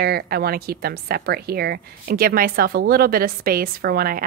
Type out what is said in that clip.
I want to keep them separate here and give myself a little bit of space for when I